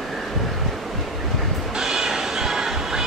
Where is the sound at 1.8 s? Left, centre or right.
Centre.